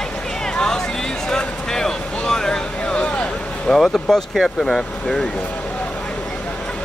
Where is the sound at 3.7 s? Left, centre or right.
Centre.